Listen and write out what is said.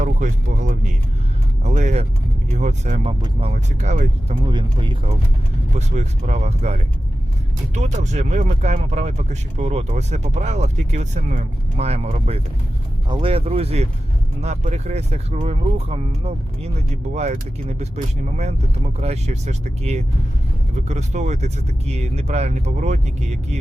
Рухаюсь по головній. Але його це, мабуть, мало цікавить, тому він поїхав по своїх справах далі. І тут вже ми вмикаємо правий показчик повороту. Оце по правилах, тільки оце ми маємо робити. Але, друзі, на перехрестях з круговим рухом, ну, іноді бувають такі небезпечні моменти, тому краще все ж таки використовувати це такі неправильні поворотники, які